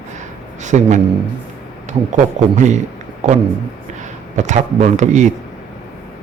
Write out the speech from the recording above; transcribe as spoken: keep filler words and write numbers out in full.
ซึ่งมัน ต้องควบคุมให้ก้น ประทับบนเก้าอี้